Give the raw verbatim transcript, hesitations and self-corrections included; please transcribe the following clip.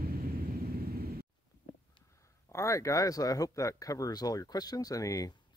All right, guys, I hope that covers all your questions. Any